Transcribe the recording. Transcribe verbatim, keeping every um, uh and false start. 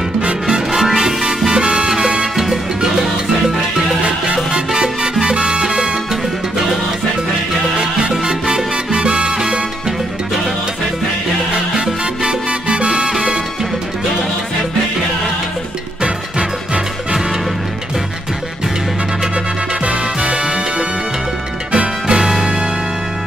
(no speech)